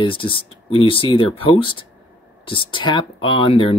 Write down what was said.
Is just when you see their post, just tap on their